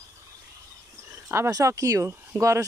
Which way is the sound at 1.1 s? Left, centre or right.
Right.